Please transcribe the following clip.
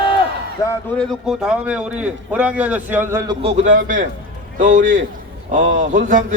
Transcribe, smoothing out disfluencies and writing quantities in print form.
자, 노래 듣고 다음에 우리 호랑이 아저씨 연설 듣고 그 다음에 또 우리 손상재.